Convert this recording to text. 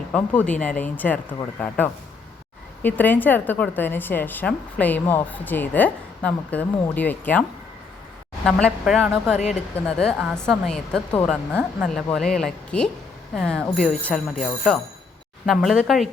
അല്പം പുതിനയിലയും ചേർത്ത് കൊടുക്കാം കേട്ടോ. ഇത്രയും ചേർത്ത് കൊടുത്തതിന് ശേഷം ഫ്ലെയിം ഓഫ് ചെയ്ത് നമുക്കിത് മൂടി വയ്ക്കാം. നമ്മളെപ്പോഴാണോ കറി എടുക്കുന്നത് ആ സമയത്ത് തുറന്ന് നല്ലപോലെ ഇളക്കി ഉപയോഗിച്ചാൽ മതിയാവും കേട്ടോ. നമ്മളിത്.